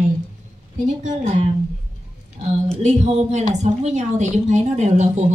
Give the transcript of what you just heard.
Thứ nhất là ly hôn hay là sống với nhau thì Dung thấy nó đều là phù hợp.